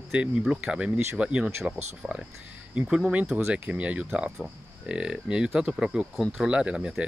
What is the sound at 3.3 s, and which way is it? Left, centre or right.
Speech, centre.